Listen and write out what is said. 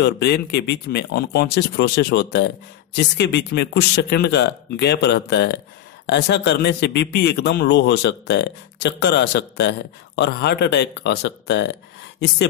और ब्रेन के बीच में अनकॉन्शियस प्रोसेस होता है, जिसके बीच में कुछ सेकंड का गैप रहता है। ऐसा करने से बीपी एकदम लो हो सकता है, चक्कर आ सकता है और हार्ट अटैक आ सकता है। इससे।